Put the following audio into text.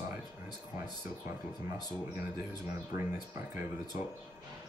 Side, and there's still quite a lot of muscle. What we're going to do is we're going to bring this back over the top.